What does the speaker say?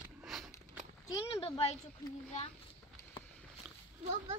Chini babai chukniza. Baba.